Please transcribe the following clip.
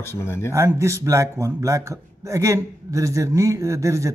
And this black one, black again, there is a